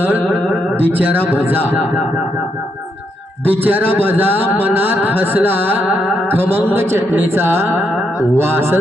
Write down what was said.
बिचारा भजा, बिचारा भजा मनात हसला, खमंग चटणीचा वास.